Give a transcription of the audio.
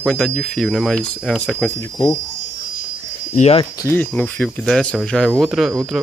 Quantidade de fio, né? Mas é uma sequência de cor. E aqui no fio que desce, ó, já é outra.